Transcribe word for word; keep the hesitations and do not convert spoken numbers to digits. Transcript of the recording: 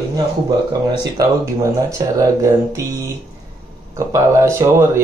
Ini aku bakal ngasih tahu gimana cara ganti kepala shower.